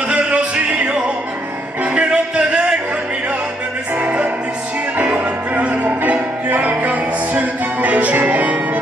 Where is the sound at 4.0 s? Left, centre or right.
Right.